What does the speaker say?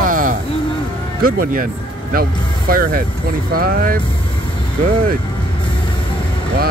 Good one, Yen. Now, Firehead, 25. Good. Wow.